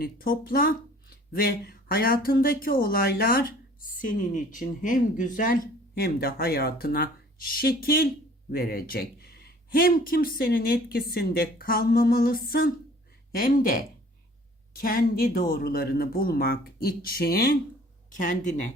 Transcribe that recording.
Topla ve hayatındaki olaylar senin için hem güzel hem de hayatına şekil verecek. Hem kimsenin etkisinde kalmamalısın hem de kendi doğrularını bulmak için kendine.